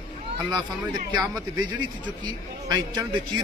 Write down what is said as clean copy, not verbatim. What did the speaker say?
الله فرمائي ته قيامت ويجهڙي ٿي چڪي ۽ چنڊ چيرو.